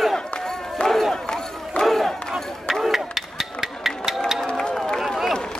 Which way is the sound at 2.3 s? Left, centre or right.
Centre.